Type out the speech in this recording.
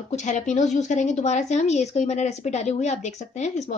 कुछ हैलापीनोज यूज़ करेंगे दोबारा से हम। ये इसका भी मैंने रेसिपी डाली हुई है, आप देख सकते हैं। इस।